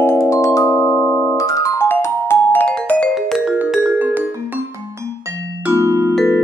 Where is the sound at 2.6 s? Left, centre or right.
Centre.